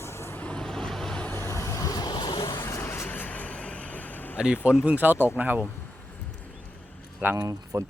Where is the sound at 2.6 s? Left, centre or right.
Left.